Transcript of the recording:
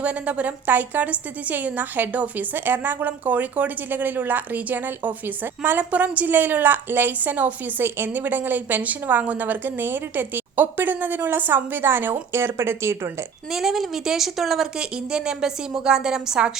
തിരുവനന്തപുരം തൈക്കാട് സ്ഥിതി ചെയ്യുന്ന head office, Ernakulam, Kozhikode ജില്ലകളിലുള്ള regional office, Malappuram ജില്ലയിലുള്ള ലൈസൺ ഓഫീസ് എന്നിവിടങ്ങളിൽ പെൻഷൻ വാങ്ങുന്നവർക്ക് നേരിട്ടെത്തി ഒപ്പിടുന്നതിനുള്ള സംവിധാനവും ഏർപ്പെടുത്തിയിട്ടുണ്ട്. നിലവിൽ വിദേശത്തുള്ളവർക്ക് ഇന്ത്യൻ എംബസി മുഖാന്തരം സാക്ഷി.